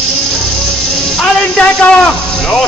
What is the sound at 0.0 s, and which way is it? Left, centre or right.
Music, centre.